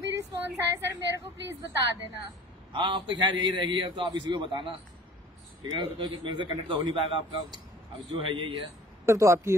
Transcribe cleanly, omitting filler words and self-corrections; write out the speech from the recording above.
भी रिस्पॉन्स आए सर मेरे को प्लीज बता देना। हाँ, अब तो खैर यही रहेगी, अब तो आप इसी को बताना, ठीक है ना? तो मेरे से कनेक्ट तो हो नहीं पाएगा आपका, अब जो है यही है। सर तो आपकी।